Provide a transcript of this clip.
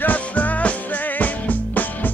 Just the same.